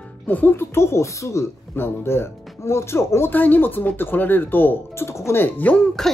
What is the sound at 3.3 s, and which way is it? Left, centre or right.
Speech, left.